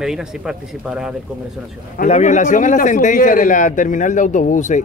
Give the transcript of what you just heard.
Medina sí participará del Congreso Nacional. La violación a la sentencia de la terminal de autobuses.